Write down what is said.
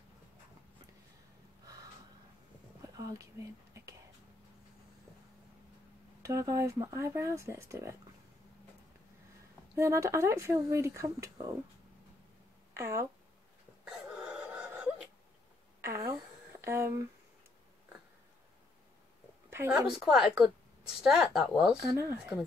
We're arguing again. Do I go over my eyebrows? Let's do it. Then I don't feel really comfortable. Ow. Ow. Painting. That was quite a good start, that was. I know. It's going to